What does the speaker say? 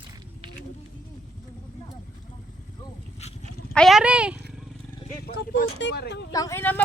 Ay, are! Kaputik. Tang ina.